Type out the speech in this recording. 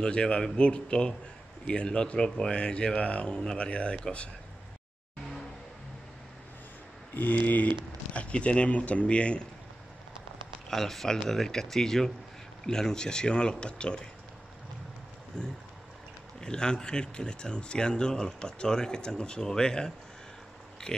Lleva bultos y el otro pues lleva una variedad de cosas. Y aquí tenemos también a la falda del castillo la anunciación a los pastores. El ángel que le está anunciando a los pastores que están con sus ovejas.